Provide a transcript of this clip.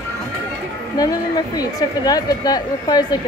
None of them are free except for that, but that requires like a